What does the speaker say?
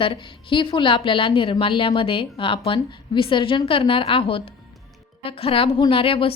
तर ही फुलं आपल्याला निर्माल्यामध्ये आपण विसर्जन करणार आहोत. खराब होणाऱ्या वस्तू.